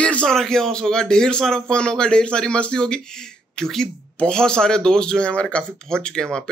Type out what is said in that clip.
ढेर सारा केओस होगा, ढेर सारा फन होगा, ढेर सारी मस्ती होगी, क्योंकि बहुत सारे दोस्त जो है हमारे काफी पहुंच चुके हैं वहां पे।